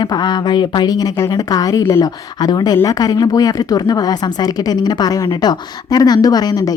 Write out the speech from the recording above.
പഴി ഇങ്ങനെ കേൾക്കേണ്ട കാര്യമില്ലല്ലോ, അതുകൊണ്ട് എല്ലാ കാര്യങ്ങളും പോയി അവർ തുറന്ന് സംസാരിക്കട്ടെ എന്നിങ്ങനെ പറയുവാണ് കേട്ടോ. നേരെ നന്ദു പറയുന്നുണ്ട്,